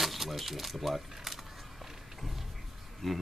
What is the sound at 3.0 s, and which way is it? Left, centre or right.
Speech, centre.